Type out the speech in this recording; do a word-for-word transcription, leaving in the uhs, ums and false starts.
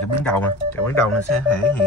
Cảm biến đầu nè, cảm biến đầu này sẽ thể hiện.